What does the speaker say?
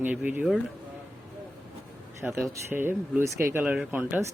এই ভিডিওর সাথে হচ্ছে ব্লু স্কাই কালারের কন্ট্রাস্ট।